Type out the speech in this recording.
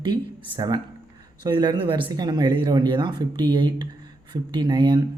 57. So இதிலேருந்து வரிசைக்காக நம்ம எழுதிட வேண்டியதான். 58, 59.